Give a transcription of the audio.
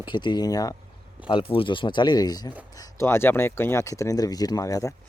ખેતી અહીંયા હાલ પૂરજોશમાં ચાલી રહી છે. તો આજે આપણે એક અહીંયા ખેતરની અંદર વિઝિટમાં આવ્યા હતા.